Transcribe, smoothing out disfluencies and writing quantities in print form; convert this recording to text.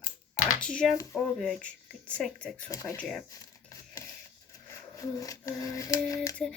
Açacağım, olmuyor çünkü tek tek sokacağım.